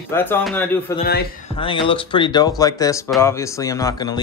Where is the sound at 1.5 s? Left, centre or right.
Centre.